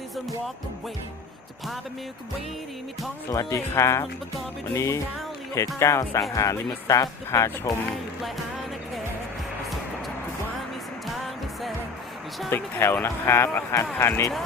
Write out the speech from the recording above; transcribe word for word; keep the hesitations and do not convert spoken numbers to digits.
สวัสดีครับ วันนี้เพจเก้าสังหาริมทรัพย์พาชม ตึกแถวนะครับ อาคารพาณิชย์